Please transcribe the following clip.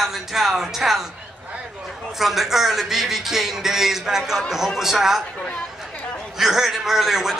Traveling tower of talent from the early B.B. King days back up to help us out. You heard him earlier with